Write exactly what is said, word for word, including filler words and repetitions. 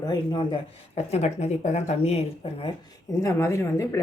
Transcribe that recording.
இன்னும் அந்த ரத்தம் கட்டினது இப்போ தான் கம்மியாக இருக்கு பாருங்க. இந்த மாதிரி வந்து.